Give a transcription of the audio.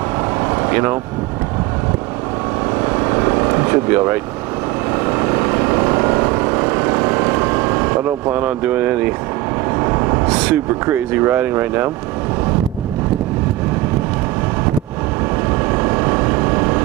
You know, it should be all right. I don't plan on doing any super crazy riding right now.